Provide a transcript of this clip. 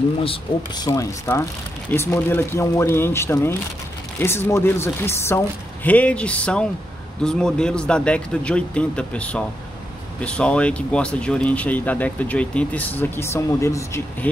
Algumas opções, tá? Esse modelo aqui é um Orient também. Esses modelos aqui são reedição dos modelos da década de 80, pessoal. Pessoal aí que gosta de Orient aí da década de 80, esses aqui são modelos de